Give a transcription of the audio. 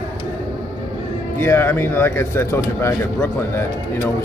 Yeah, I mean, like I said, I told you back at Brooklyn that, you know, we